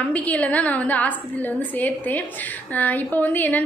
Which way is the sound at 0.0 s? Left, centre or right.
Left.